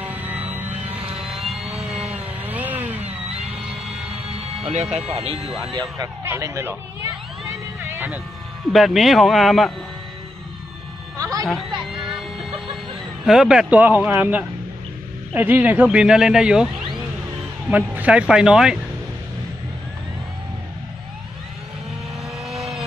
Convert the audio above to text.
เราเลี้ยวซ้ายขวานี่อยู่อันเดียวกับคันเร่งเลยเหรอ อันหนึ่ง แบตมีของอาร์มอะ อ๋อยืมแบตอาร์ม เออแบตตัวของอาร์มน่ะ ไอ้ที่ในเครื่องบินนะเล่นได้อยู่ มันใช้ไฟน้อย